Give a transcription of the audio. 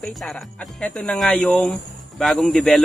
Okay, tara. At heto na nga yung bagong development.